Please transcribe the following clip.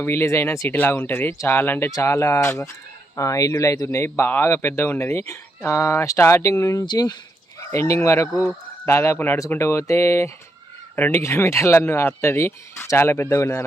Village అయినా city లాగా ఉంటుంది. చాలా అంటే చాలా ఇల్లులు అయితే ఉన్నాయి. బాగా పెద్దగా ఉన్నది. స్టార్టింగ్ నుంచి ఎండింగ్ వరకు దాదాపు నడుచుకుంటూ పోతే 2 కిలోమీటర్లను వస్తుంది. చాలా పెద్దగా ఉన్నది.